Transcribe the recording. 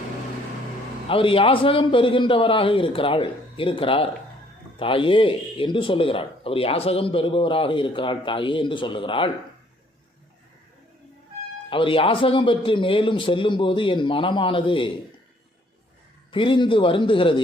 அவர் யாசகம் பெறுகின்றவராக இருக்கிறார் தாயே என்று சொல்லுகிறாள். அவர் யாசகம் பெறுபவராக இருக்கிறாள் தாயே என்று சொல்லுகிறாள். அவர் யாசகம் பெற்று மேலும் செல்லும்போது என் மனமானது பிரிந்து வருந்துகிறது.